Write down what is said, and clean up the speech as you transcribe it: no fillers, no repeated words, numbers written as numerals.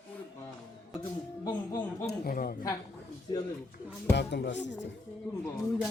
Bomb bomb bomb. থাক, যাও তোমরা আস্তে আস্তে। তুমি।